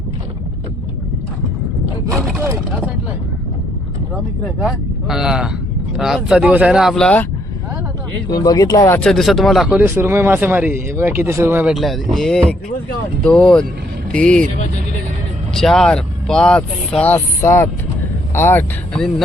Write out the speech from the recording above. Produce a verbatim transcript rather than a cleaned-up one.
हा, तर आजचा दिवस आहे ना आपला, तुम्ही बघितला. आजच्या दिवसात तुम्हाला दाखवली सुरमई मासेमारी. हे बघा किती सुरमई भेटल्या. एक, दोन, तीन, चार, पाच, सहा, सात, आठ आणि नऊ.